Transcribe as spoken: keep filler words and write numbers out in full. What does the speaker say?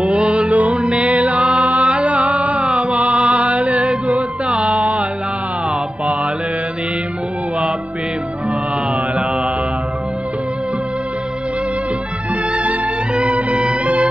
පොළු නෙලාලා මාල ගොතාලා පළඳිමු අපි මාලා.